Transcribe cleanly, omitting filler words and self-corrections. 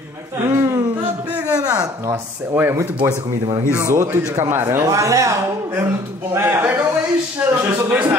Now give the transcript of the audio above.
Tá pegando nada. Nossa, olha, é muito bom essa comida, mano. Risoto de camarão. É muito bom. Pega um aí, cheiro. Deixa eu só dois.